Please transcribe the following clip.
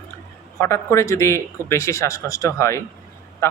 হঠাৎ করে যদি খুব বেশি শ্বাসকষ্ট হয়।